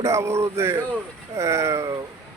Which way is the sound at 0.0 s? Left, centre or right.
Right.